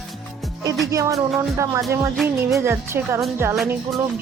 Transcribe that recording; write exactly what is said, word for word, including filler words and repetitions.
এদিকে আমার উনুনটা মাঝে মাঝেই নিভে যাচ্ছে, কারণ জ্বালানিগুলো।